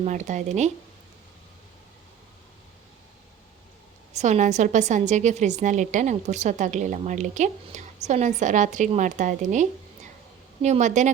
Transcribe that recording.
ಮಾಡ್ತಾಯಿದ್ದೀನಿ. ಸೊ ನಾನು ಸ್ವಲ್ಪ ಸಂಜೆಗೆ ಫ್ರಿಜ್ನಲ್ಲಿಟ್ಟೆ, ನಂಗೆ ಪುರ್ಸೊತ್ತಾಗಲಿಲ್ಲ ಮಾಡಲಿಕ್ಕೆ. ಸೊ ನಾನು ರಾತ್ರಿಗೆ ಮಾಡ್ತಾಯಿದ್ದೀನಿ. ನೀವು ಮಧ್ಯಾಹ್ನ.